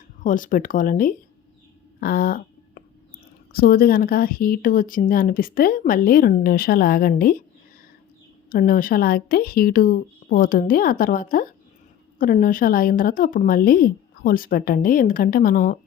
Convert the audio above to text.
Holes పెట్టుకోవాలండి. సూది కనుక హీట్ వచ్చింది అనిపిస్తే మళ్ళీ 2 నిమిషాలు ఆగండి. 2 నిమిషాలు ఆగితే హీటు పోతుంది. ఆ తర్వాత 2 నిమిషాలు ఆగిన తర్వాత అప్పుడు మళ్ళీ హోల్స్ పెట్టండి. ఎందుకంటే మనం